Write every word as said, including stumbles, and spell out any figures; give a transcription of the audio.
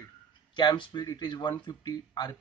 Cam speed, it is one fifty R P.